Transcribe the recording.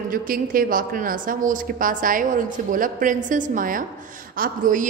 जो किंग थे वाकरनासा, वो उसके पास आए और उनसे बोला, प्रिंसेस माया आप रोइए।